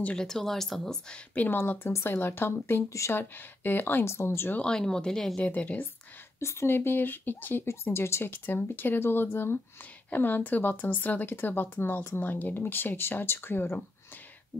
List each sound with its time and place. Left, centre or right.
0.2 s speech: centre
1.3 s speech: left
4.6 s speech: centre
5.4 s speech: left
6.4 s speech: left
7.6 s speech: left
10.0 s speech: left